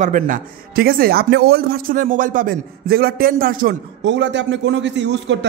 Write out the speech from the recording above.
পারবেন না, ঠিক আছে? আপনি ওল্ড ভার্সনের মোবাইল পাবেন, যেগুলো 10 ভার্সন, ওগুলোতে আপনি কোনো কিছু ইউজ করতে